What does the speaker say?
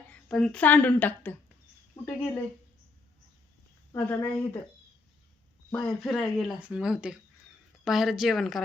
पण सांडून टाकतं. कुठे गेले आता? नाही इथं बाहेर फिरायला गेला असं बहुतेक. बाहेर जेवण करा.